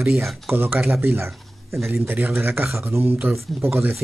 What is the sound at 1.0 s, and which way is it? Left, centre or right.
Speech, right.